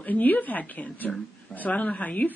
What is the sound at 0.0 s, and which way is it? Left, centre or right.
Speech, left.